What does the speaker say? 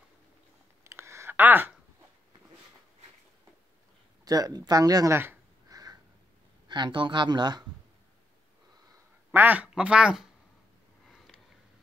อ่ะ จะฟังเรื่องอะไร ห่านทองคำเหรอ มาฟัง